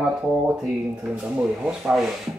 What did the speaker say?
Thô thì thường cỡ 10 horsepower.